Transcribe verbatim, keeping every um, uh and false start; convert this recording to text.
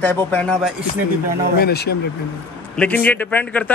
वो पहना हुआ है, इसने भी पहना हुआ है। मैंने शेमरे पहना। लेकिन ये डिपेंड करता।